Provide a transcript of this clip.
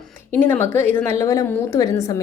ഇനി നമുക്ക് ഇത് നല്ലപോലെ മൂത്ത് വരുന്ന സമയത്ത്